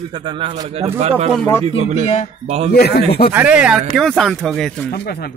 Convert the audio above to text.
खतरनाक लड़का जो बार बार फोन बहुत कीमती है ये। अरे यार क्यों शांत हो गए तुम?